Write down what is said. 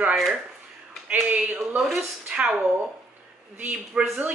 Dryer, a Lotus towel, the Brazilian.